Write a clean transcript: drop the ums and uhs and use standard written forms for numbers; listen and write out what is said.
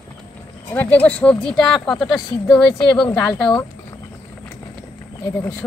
এবার দেখবো সবজিটা কতটা সিদ্ধ হয়েছে এবং ডালটাও। এই দেখুন।